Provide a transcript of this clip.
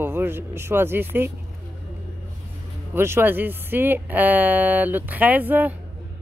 Vous choisissez le 13.